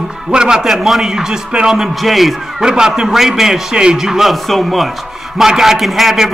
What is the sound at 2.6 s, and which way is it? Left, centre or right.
A man's voice, centre.